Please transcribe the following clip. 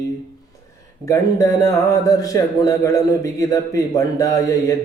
ಗಂಡನ ಆದರ್ಶ ಗುಣಗಳನ್ನು ಬಿಗಿದಪ್ಪಿ ಬಂಡಾಯ.